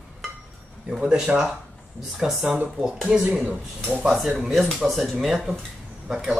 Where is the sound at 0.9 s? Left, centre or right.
Centre.